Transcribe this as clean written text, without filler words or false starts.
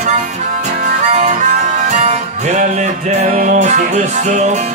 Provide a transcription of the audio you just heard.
And I let that lonesome whistle.